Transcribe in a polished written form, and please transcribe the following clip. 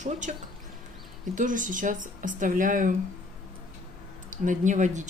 Горшочек. И тоже сейчас оставляю на дне водички.